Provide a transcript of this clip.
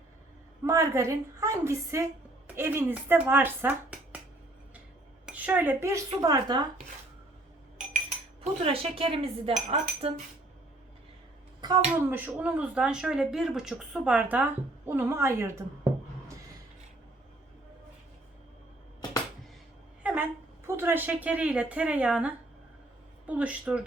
margarin, hangisi evinizde varsa. Şöyle bir su bardağı pudra şekerimizi de attım. Kavrulmuş unumuzdan şöyle 1,5 su bardağı unumu ayırdım. Hemen pudra şekeri ile tereyağını buluşturdum.